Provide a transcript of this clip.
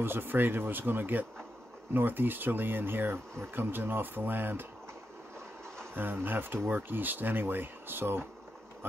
Was afraid it was going to get northeasterly in here where it comes in off the land and have to work east anyway, so I